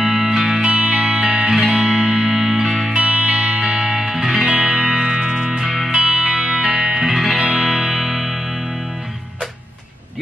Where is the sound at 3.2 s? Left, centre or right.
Right.